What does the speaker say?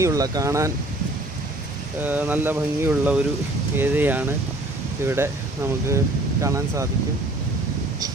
കാണാൻ നല്ല ഭംഗിയുള്ള ഒരു ഏരിയയാണ് ഇവിടെ നമുക്ക് കാണാൻ സാധിക്കും.